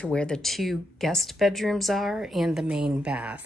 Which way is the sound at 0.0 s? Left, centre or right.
Centre.